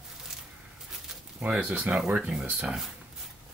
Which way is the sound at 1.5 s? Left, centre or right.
Right.